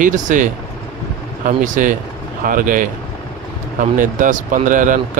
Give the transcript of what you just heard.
फिर से हम इसे हार गए। हमने 10-15 रन।